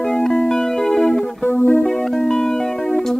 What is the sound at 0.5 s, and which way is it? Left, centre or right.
Music, centre.